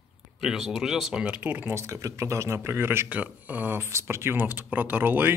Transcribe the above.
Приветствую, друзья, с вами Артур. У нас такая предпродажная проверочка спортивного фотоаппарата Rollei.